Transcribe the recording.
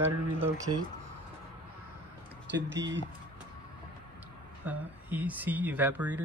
Battery relocate. Did the AC evaporator.